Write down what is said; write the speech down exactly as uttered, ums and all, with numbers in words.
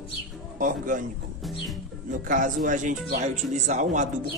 Orgânico. No caso, a gente vai utilizar um adubo.